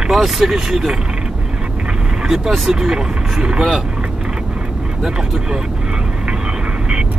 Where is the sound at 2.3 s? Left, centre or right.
Centre.